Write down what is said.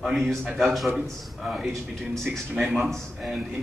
I only use adult rabbits aged between 6 to 9 months, and in